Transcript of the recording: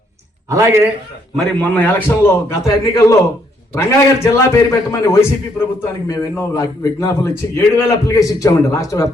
అలాగే మరి మొన్న ఎలక్షన్లో గత ఎన్నికల్లో రంగా గారి జిల్లా పేరు పెట్టమని వైసీపీ ప్రభుత్వానికి మేము ఎన్నో విజ్ఞాపనలు ఇచ్చి 7,000 అప్లికేషన్ ఇచ్చామండి రాష్ట్ర వ్యాప్తంగా.